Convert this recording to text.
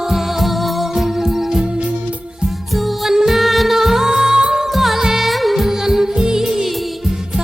ง ส่วนนาน้องก็แล้งเหมือนพี่